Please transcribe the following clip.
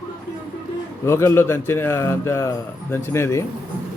లోకల్లో దంచినేది.